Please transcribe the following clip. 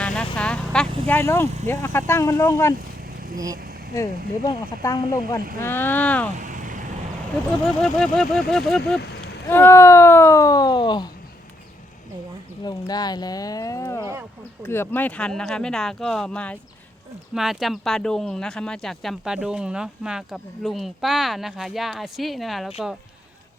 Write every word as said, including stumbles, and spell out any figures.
นะคะไปคุณยายลง เดี๋ยวเอาขาตั้งมันลงก่อน นี่ เออเดี๋ยวบ้องเอาขาตั้งมันลงก่อนอ้าวอึบอึบอึบอึบอึบอึบอึบอึบอึบอึบโอ้ ไหนนะ ลงได้แล้ว เกือบไม่ทันนะคะแม่ดาก็มามาจำปาดงนะคะ มาจากจำปาดงเนาะมากับลุงป้านะคะย่าอาชินะคะ แล้วก็